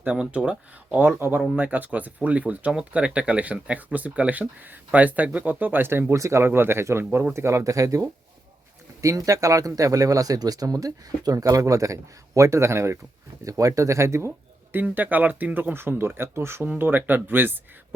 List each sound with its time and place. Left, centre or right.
0.3 s speech: right
1.1 s speech: right
1.5 s speech: right
6.1 s speech: right
6.4 s speech: right
13.4 s speech: right
14.7 s speech: right
15.7 s speech: right